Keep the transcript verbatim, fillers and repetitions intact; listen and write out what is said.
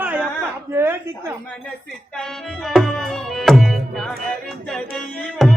எப்ப அப்படியே நிக்கும். மனசு தங்கம், நான் அறிஞ்ச தெய்வம்.